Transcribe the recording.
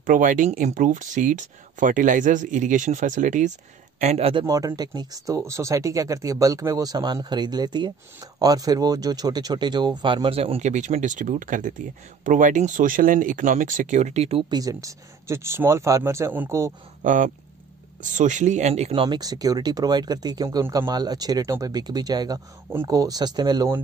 Providing improved seeds, fertilizers, irrigation facilities and other modern techniques. तो society क्या करती है, बल्क में वो सामान खरीद लेती है और फिर वो जो छोटे छोटे जो फार्मर्स हैं उनके बीच में डिस्ट्रीब्यूट कर देती है। Providing social and economic security to peasants, जो स्मॉल फार्मर्स हैं उनको socially and economic security provide करती है, क्योंकि उनका माल अच्छे रेटों पे बिक भी जाएगा, उनको सस्ते में लोन।